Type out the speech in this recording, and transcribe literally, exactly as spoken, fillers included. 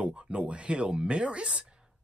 No, no Hail Marys.